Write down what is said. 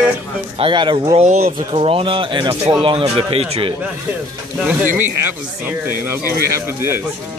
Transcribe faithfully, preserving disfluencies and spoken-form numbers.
I got a roll of the Corona and a foot long of the Patriot. Well, give me half of something, and I'll give you half of this.